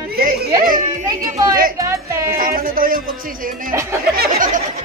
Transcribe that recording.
Yes! Thank you po and God bless! Kasama na daw yung kotse, sa'yo na yun.